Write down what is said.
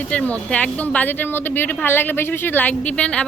মধ্যে, একদম বাজেটের মধ্যে। ভিডিওটি ভালো লাগলে বেশি বেশি লাইক দিবেন।